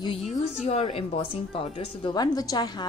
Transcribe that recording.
You use your embossing powder. So the one which I have